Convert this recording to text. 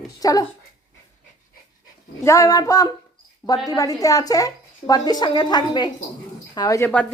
চলো যাও এবার পম, বদ্দি বাড়িতে আছে, বদ্দির সঙ্গে থাকবে। হ্যাঁ, ওই যে বদ্দি।